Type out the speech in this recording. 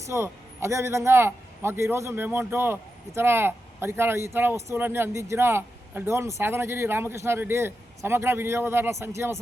అదేవిధంగా మాకు ఈరోజు మెమోంటో, ఇతర పరికర, ఇతర వస్తువులన్నీ అందించిన డోన్ సాధనగిరి రామకృష్ణారెడ్డి సమగ్ర వినియోగదారుల సంక్షేమ.